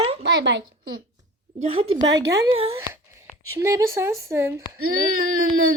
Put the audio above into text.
Bay bay. Hı. Ya hadi ben gel ya. Şimdi ebe sensin.